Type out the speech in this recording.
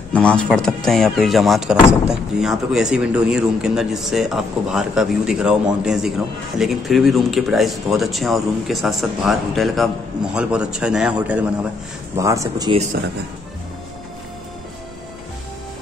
नमाज़ पढ़ सकते हैं या फिर जमात करा सकते हैं। यहाँ पे कोई ऐसी विंडो नहीं है रूम के अंदर जिससे आपको बाहर का व्यू दिख रहा हो, माउंटेन्स दिख रहा हो, लेकिन फिर भी रूम के प्राइस बहुत अच्छे हैं और रूम के साथ साथ बाहर होटल का माहौल बहुत अच्छा है। नया होटल बना हुआ है, बाहर से कुछ ये इस तरह का है।